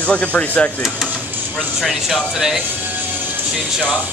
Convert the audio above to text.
He's looking pretty sexy. We're in the training shop today. Machine shop.